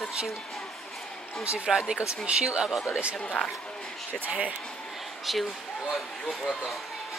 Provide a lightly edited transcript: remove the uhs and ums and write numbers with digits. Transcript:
Gilles. Moest die vraag dikwijls wie Gilles, ah wel, dat is hem daar. Zit hij. Gilles.